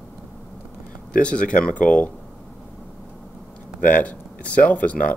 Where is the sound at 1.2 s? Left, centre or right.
Centre.